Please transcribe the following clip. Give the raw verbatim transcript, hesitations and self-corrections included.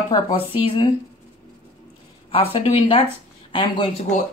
Purpose season. After doing that, I am going to go.